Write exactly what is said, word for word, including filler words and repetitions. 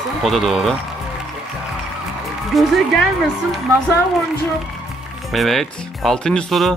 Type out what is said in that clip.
O da doğru. Göze gelmesin, nazar boncuğu. Evet. Altıncı soru.